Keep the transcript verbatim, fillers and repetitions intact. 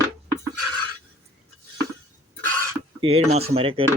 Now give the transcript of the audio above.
ഏഴ് മാസം വരെ കയറി.